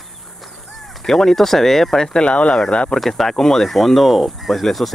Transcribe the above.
Qué bonito se ve para este lado, la verdad, porque está como de fondo, pues esos